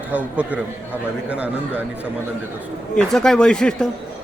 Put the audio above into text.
हा उपक्रम हा भाविकांना आनंद आणि समाधान देत असतो. याचं काय वैशिष्ट्य?